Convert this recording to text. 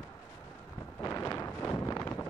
(no speech)